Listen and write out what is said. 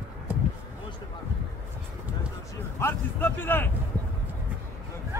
Още, Марти. Да издържиме. Марти, стъпи, де!